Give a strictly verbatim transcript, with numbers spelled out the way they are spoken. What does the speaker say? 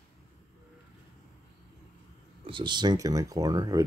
There's a sink in the corner.